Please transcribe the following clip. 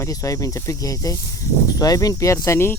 सोयाबीनचं पीक घ्यायचं आहे. सोयाबीन पेरताना.